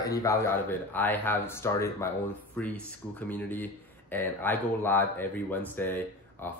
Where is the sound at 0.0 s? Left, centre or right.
Centre.